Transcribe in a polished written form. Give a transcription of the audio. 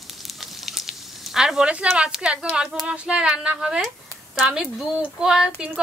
আর বলেছিলাম আজকে একদম অল্প মশলায় রান্না হবে, তো আমি 2 কোয়া 3 কোয়া।